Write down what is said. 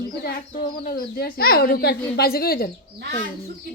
বাজে করে দেন।